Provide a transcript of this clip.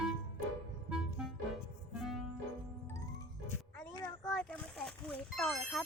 อันนี้เราก็จะมาใส่ปุ๋ยต่อนะครับ